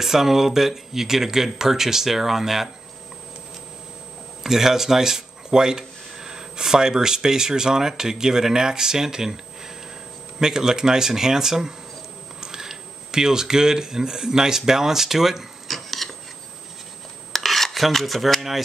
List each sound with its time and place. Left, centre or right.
0.0 s speech: centre
4.4 s speech: centre
10.4 s speech: centre
17.3 s filing: centre